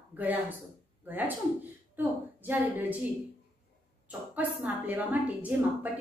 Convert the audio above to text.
ગયા હશો, ગયા છો ને? તો જ્યારે દરજી ચોક્કસ માપ લેવા માટે જે માપપટ્ટી